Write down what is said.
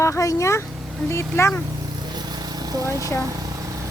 Bahay niya. Ang liit lang. Ito ay siya.